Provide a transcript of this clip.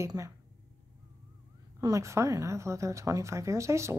I'm like, fine, I've lived there 25 years. I used to